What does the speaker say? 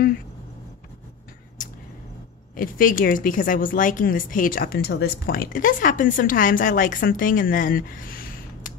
It figures because I was liking this page up until this point. This happens sometimes. I like something and then